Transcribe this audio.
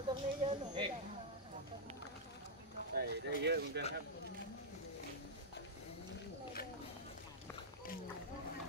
ได้เยอะเหมือนกันครับ